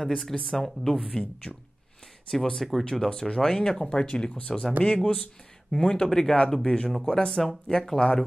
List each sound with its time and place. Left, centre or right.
0.2 s speech: centre
1.5 s speech: left
2.5 s speech: centre
2.8 s speech: centre